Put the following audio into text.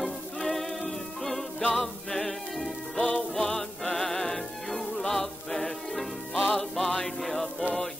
Little dovette, the one that you love best, I'll buy, dear, for